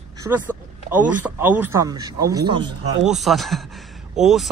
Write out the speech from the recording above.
Şurası Avursan'mış. Avursan mı? Oğuzhan. Oğuzhan. Oğuzhan.